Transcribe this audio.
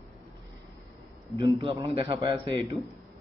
যোনটো আপোনালোকে দেখা পাই আছে এইটো।